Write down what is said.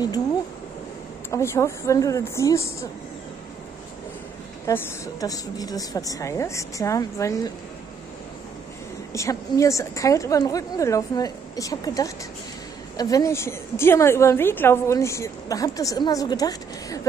Wie du. Aber ich hoffe, wenn du das siehst, dass du dir das verzeihst, ja, weil mir ist kalt über den Rücken gelaufen, weil ich habe gedacht, wenn ich dir mal über den Weg laufe, und ich habe das immer so gedacht,